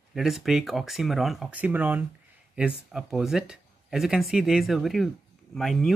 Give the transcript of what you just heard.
Let us break oxymoron. Oxymoron is opposite. As you can see, there is a very minute